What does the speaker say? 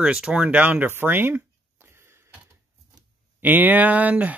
Is torn down to frame. And